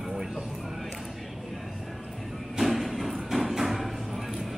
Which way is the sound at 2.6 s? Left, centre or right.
Centre.